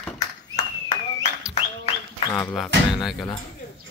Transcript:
Mana bular qarang akalar.